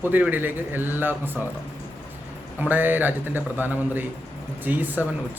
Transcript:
പുതിയൊരു വീഡിയോയിലേക്ക് എല്ലാവർക്കും സ്വാഗതം. നമ്മുടെ രാജ്യത്തിന്റെ പ്രധാനമന്ത്രി G7.